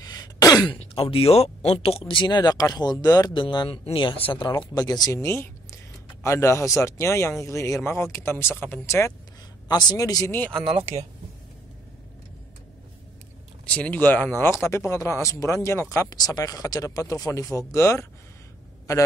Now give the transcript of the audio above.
Audio. Untuk di sini ada card holder dengan ini ya, central lock bagian sini. Ada hazardnya yang ikutin Irma kalau kita misalkan pencet. AC-nya di sini analog ya. Di sini juga analog, tapi pengaturan asburan dia lengkap sampai ke kaca depan telepon defogger. Ada.